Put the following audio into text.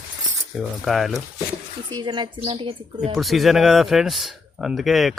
ఇగో కాయలు. ఈ సీజన్ వచ్చిందంటే ఇక చిక్కుడు. ఇప్పుడు సీజన్ కదా ఫ్రెండ్స్, అందుకే.